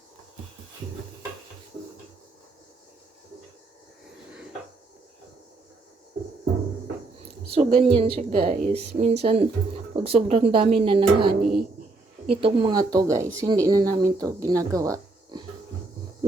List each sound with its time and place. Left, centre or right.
7.5 s speech: right